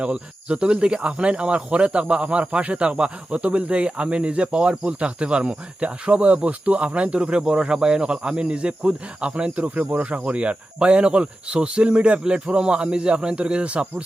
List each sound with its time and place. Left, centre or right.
0.0 s speech: right